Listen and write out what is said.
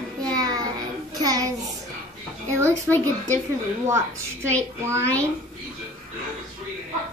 Yeah, because it looks like a different straight line.